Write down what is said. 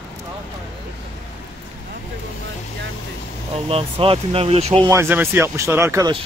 Allah'ım saatinden bile şov malzemesi yapmışlar arkadaş.